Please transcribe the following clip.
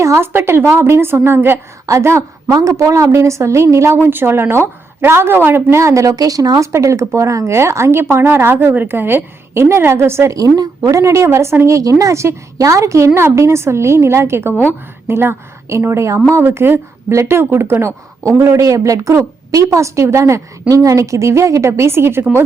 Hospital வா அப்படின்னு சொன்னாங்க, அதான் வாங்க போலாம் அப்படின்னு சொல்லி நிலாவும் சொல்லணும். ராகவ் அனுப்புன அந்த லொக்கேஷன் ஹாஸ்பிட்டலுக்கு போறாங்க. அங்கே போனா ராகவ் இருக்காரு. என்ன ராகவ் சார், என்ன உடனடியாக வர சொன்னீங்க, என்ன ஆச்சு, யாருக்கு என்ன அப்படின்னு சொல்லி நிலா கேட்கவும், நிலா என்னுடைய அம்மாவுக்கு பிளட்டு கொடுக்கணும், உங்களுடைய blood group B positive தானே, நீங்க அன்னைக்கு திவ்யா கிட்ட பேசிக்கிட்டு இருக்கும்போது